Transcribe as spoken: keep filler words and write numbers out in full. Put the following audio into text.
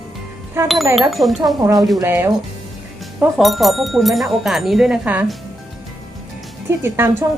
ถ้าท่านใดรับชมช่องของเราอยู่แล้ว ก็ขอขอบพระคุณไว้ณโอกาสนี้ด้วยนะคะ ที่ติดตามช่อง